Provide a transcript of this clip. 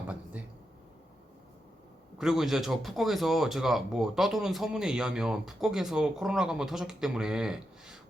안 받는데. 그리고 이제 저 푸꾸옥에서 제가 뭐 떠도는 소문에 의하면 푸꾸옥에서 코로나가 한번 터졌기 때문에.